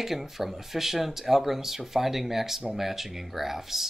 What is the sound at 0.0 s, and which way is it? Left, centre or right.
Speech, centre.